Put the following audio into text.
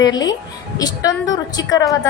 ಇಷ್ಟೊಂದು ರುಚಿಕರವಾದ.